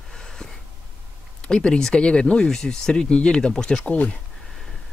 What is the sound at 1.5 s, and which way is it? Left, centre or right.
Speech, centre.